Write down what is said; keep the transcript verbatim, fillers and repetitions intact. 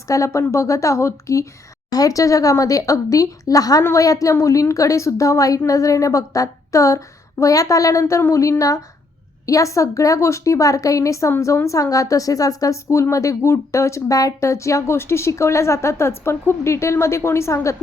आजकाल आपण बघत आहोत की बाहेरच्या जगामध्ये अगदी लहान वयातल्या मुलींकडे सुद्धा वाईट नजरेने बघतात. तर वयात आल्यानंतर मुलींना या सगळ्या गोष्टी बारकाईने समजावून सांगा. तसेच आजकाल स्कूलमध्ये good touch, bad touch या गोष्टी शिकवल्या जातातच, पण खूप डिटेलमध्ये कोणी सांगत.